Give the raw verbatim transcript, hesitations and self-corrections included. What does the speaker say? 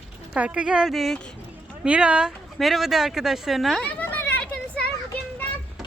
Parka geldik. Mira, merhaba de arkadaşlarına. Merhabalar arkadaşlar. Bugün ben